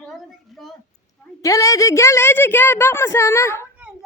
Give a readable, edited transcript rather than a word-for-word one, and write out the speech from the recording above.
Gel Ece, gel Ece, gel, bakma sana.